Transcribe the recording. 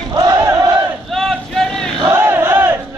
Load shedding.